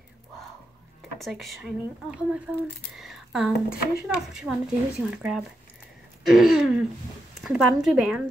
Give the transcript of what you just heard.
Whoa, it's like shining off of my phone. To finish it off, what you want to do is you want to grab the bottom two bands.